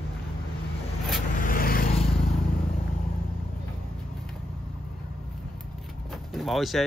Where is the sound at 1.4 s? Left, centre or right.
Left.